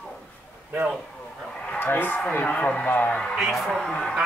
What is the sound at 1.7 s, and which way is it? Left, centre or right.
Speech, left.